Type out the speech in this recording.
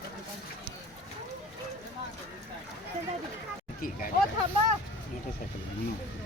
ओ थांबा. मोटरसायकल.